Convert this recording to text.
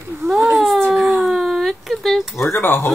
Look, We're gonna hope.